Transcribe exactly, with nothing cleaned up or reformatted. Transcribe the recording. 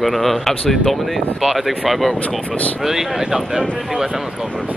Gonna absolutely dominate, but I think Freiburg will score first. Really? I doubt that. I think West Ham will score first.